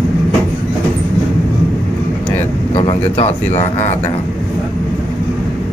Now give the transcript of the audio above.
เนี่ยกำลังจะจอดศิลาอาดนะครับ